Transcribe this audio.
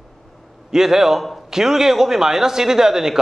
이해돼요? 기울기의 곱이 마이너스 1이 돼야 되니까.